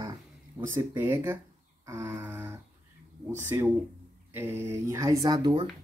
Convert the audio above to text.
Você pega o seu enraizador.